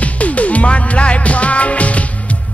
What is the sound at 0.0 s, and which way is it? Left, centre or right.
Music, left.